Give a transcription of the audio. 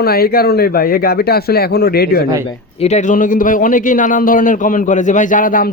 না, এই কারণে ভাই এই গাবিটা আসলে এখনো রেডি হয় নাই ভাই। এটার জন্য কিন্তু ভাই অনেকেই নানান ধরনের কমেন্ট করে যে ভাই যারা দাম।